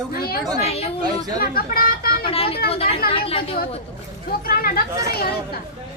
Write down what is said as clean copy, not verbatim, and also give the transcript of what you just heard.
કપડા હતા ને ગોદડા ને ગાદલા ને એવું બધું હતું. છોકરાના ડોક્ટરે હતા.